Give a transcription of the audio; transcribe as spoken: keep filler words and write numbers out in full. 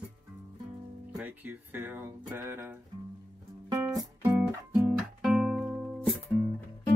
Make you feel better.